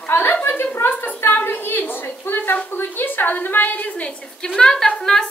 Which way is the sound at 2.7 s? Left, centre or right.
Left.